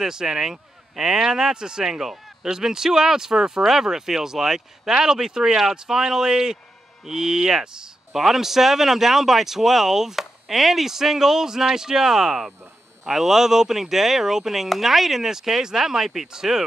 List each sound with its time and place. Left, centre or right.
0.0 s speech: centre